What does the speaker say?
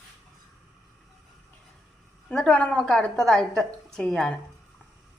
എന്നിട്ട് വേണം നമുക്ക് അടുത്തതായിട്ട് ചെയ്യാൻ.